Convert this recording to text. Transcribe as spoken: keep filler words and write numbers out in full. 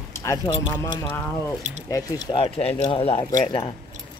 I told my mama I hope that she start changing her life right now.